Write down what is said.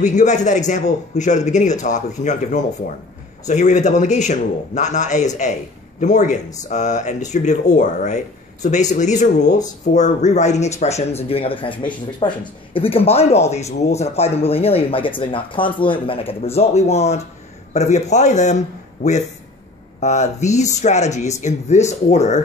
We can go back to that example we showed at the beginning of the talk with conjunctive normal form. So here we have a double negation rule, not not A is A, DeMorgan's, and distributive OR, right? So basically, these are rules for rewriting expressions and doing other transformations of expressions. If we combined all these rules and applied them willy-nilly, we might get something not confluent, we might not get the result we want. But if we apply them with these strategies in this order,